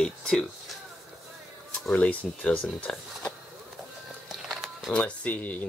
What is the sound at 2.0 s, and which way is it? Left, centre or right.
Speech, left.